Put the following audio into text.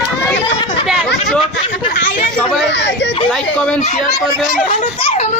দর্শক সবাই like, comment, share করবেন।